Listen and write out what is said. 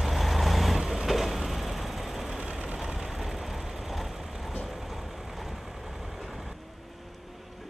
(no speech)